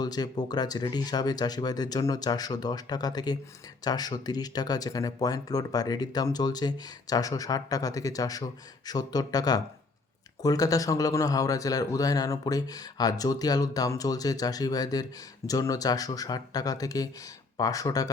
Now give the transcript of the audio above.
চলছে পোখরাজ রেডি হিসাবে চাষি ভাইদের জন্য 410 টাকা থেকে 430 টাকা, যেখানে পয়েন্ট লোড বা রেডির দাম চলছে 460 টাকা থেকে 470 টাকা। কলকাতা সংলগ্ন হাওড়া জেলার উদয়নারায়ণপুরে আর জ্যোতি আলুর দাম চলছে চাষি ভাইদের জন্য 460 টাকা থেকে 500 টাকা।